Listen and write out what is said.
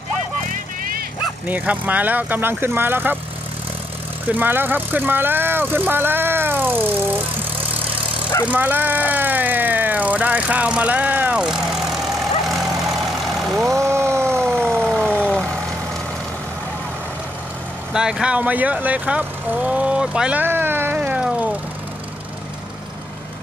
นี่ครับมาแล้วกำลังขึ้นมาแล้วครับ ขึ้นมาแล้วครับขึ้นมาแล้วขึ้นมาแล้ว ขึ้นมาแล้วได้ข้าวมาแล้ว โอ้ ได้ข้าวมาเยอะเลยครับโอ้ยไปแล้ว